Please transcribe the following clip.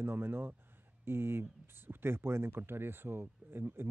Fenómeno y ustedes pueden encontrar eso en